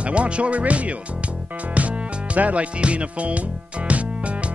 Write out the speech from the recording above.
I want shortwave radio, satellite TV and a phone.